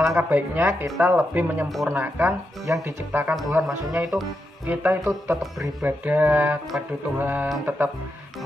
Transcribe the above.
Alangkah baiknya kita lebih menyempurnakan yang diciptakan Tuhan. Maksudnya itu kita itu tetap beribadah kepada Tuhan, tetap.